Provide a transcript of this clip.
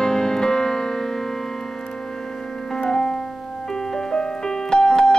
(no speech)